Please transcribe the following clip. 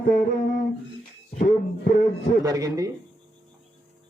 శుభ్ర జరిగింది.